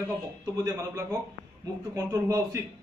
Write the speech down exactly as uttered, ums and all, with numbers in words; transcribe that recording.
এনেকুৱা বক্তব্য দিয়া মানুহবিলাকক মুখটো কণ্ট্ৰল হোৱা উচিত।